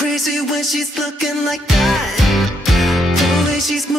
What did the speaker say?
Crazy when she's looking like that. The way she's